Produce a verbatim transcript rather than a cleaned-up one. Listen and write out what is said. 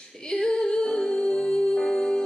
You.